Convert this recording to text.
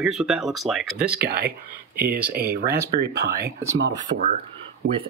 Here's what that looks like. This guy is a Raspberry Pi. It's Model 4 with